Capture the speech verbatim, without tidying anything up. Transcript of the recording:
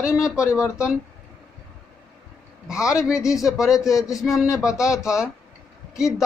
में परिवर्तन भार विधि से पढ़े थे, जिसमें हमने बताया था कि।